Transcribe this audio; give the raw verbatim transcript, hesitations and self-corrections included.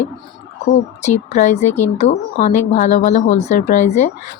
খুব চিপ প্রাইসে কিন্তু অনেক ভালো ভালো হোলসেল প্রাইসে।